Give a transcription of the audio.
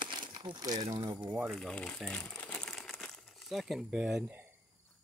Hopefully I don't overwater the whole thing. Second bed.